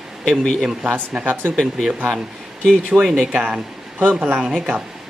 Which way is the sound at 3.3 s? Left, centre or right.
Right.